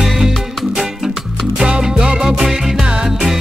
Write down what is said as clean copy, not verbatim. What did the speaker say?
Come dub up with Natty.